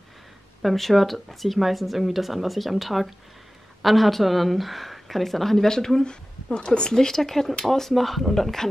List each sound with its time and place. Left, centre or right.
0.6 s speech: centre
6.0 s speech: left
6.9 s speech: centre